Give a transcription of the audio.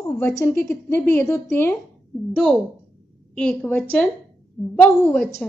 वचन के कितने भेद होते हैं? दो, एक वचन, बहुवचन।